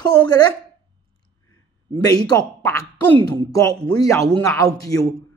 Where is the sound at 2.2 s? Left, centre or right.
Centre.